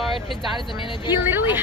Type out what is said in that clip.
His dad is a manager. He literally